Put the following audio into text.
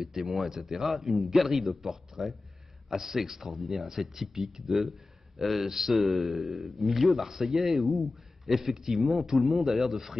Témoins, etc. Une galerie de portraits assez extraordinaire, assez typique de ce milieu marseillais où, effectivement, tout le monde a l'air de